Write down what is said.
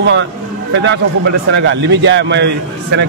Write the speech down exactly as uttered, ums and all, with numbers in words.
Souvent fédération football de Sénégal li muy jaayee maillot Sénégal.